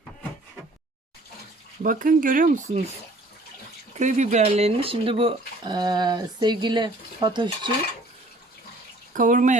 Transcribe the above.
Bakın, görüyor musunuz? Köy biberlerini şimdi bu sevgili Fatoşçu kavurma.